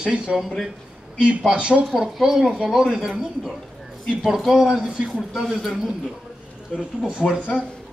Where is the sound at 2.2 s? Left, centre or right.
Centre.